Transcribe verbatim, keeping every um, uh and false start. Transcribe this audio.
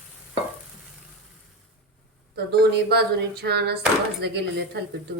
तर दोन्ही बाजूने छान असं भाजलं गेलेले थालीपीठ तुम्ही.